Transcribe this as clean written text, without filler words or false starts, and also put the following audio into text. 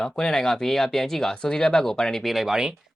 ကွင်းလယ်ဒိုင်က VAR ပြန်ကြည့်ကာဆိုစီဒက်ဘက်ကိုပင်နယ်တီပေးလိုက်ပါတယ်။